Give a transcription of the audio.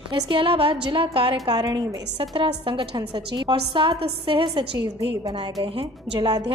इसके अलावा जिला कार्यकारिणी में 17 संगठन सचिव और 7 सह सचिव भी बनाए गए हैं। जिला।